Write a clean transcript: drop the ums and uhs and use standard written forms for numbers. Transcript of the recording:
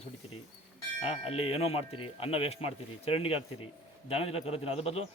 ಹೊಡಿತೀರಿ, ಅಲ್ಲಿ ಏನೋ ಮಾಡ್ತೀರಿ, ಅನ್ನ ವೇಸ್ಟ್ ಮಾಡ್ತೀರಿ, ಚರಂಡಿಗೆ ಹಾಕ್ತೀರಿ, ದನದಿನ ಕರೀತೀರಿ. ಅದ್ರ ಬದಲು.